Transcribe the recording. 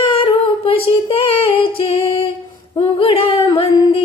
रूप सीतेचे, उघडा मंदिर.